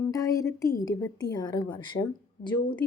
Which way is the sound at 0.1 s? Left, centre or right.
Centre.